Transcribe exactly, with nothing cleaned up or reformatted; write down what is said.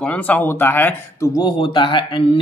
कौन सा होता है? तो वो होता है।